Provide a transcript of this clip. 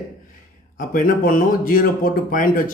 அப்போ என்ன பண்ணணும்? 0 போட்டு பாயிண்ட் வச்சு.